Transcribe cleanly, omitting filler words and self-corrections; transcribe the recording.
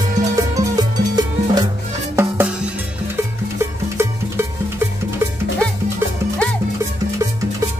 (no speech)